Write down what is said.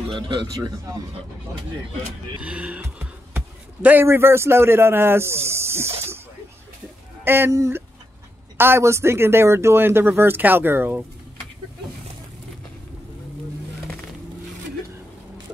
They reverse loaded on us. And I was thinking they were doing the reverse cowgirl.